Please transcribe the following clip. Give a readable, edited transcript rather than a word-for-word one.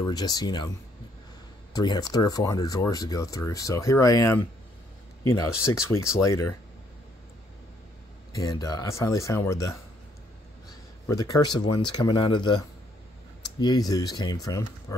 Were just, you know, 300 or 400 drawers to go through. So here I am, you know, 6 weeks later, and I finally found where the cursive ones coming out of the Yeezus came from.